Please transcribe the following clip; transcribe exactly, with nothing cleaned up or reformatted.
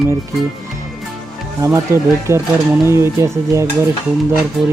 কি। আমার তো ঢোকার পর মনেই হইতেছে যে একবারে সুন্দর।